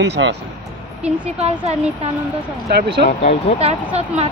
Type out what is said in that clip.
কোন ছাৰ আছিল? Principal sir Nityananda sir. তাৰপিছত? তাৰপিছত।